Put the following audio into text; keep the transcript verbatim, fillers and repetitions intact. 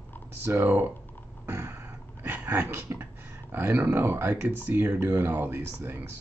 So I can't, I don't know. I could see her doing all these things.